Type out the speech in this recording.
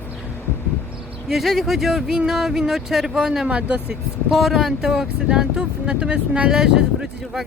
Jeżeli chodzi o wino, wino czerwone ma dosyć sporo antyoksydantów, natomiast należy zwrócić uwagę